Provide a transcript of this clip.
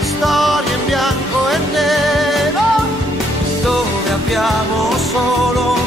Storie in bianco e nero, dove abbiamo solo.